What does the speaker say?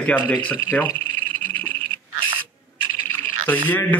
कि आप देख सकते हो। तो ये।